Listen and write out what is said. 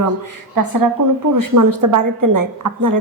তাছাড়া কোনো পুরুষ মানুষ তো বাড়িতে নাই, আপনারা।